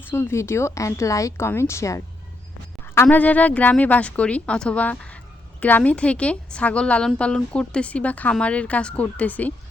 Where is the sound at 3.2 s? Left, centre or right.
Left.